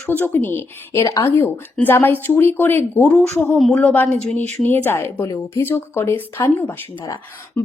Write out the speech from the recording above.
সুযোগ নিয়ে এর আগেও জামাই চুরি করে গরু সহ মূল্যবান জিনিস নিয়ে যায় বলে অভিযোগ করে স্থানীয় বাসিন্দারা।